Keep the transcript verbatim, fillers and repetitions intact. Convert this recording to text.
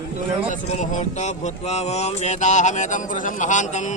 శుభముహూర్తో భూత్వా ఓం వేదాహమేతం పురుషం మహాంతం.